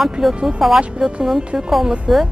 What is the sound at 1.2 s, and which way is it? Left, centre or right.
Speech, centre.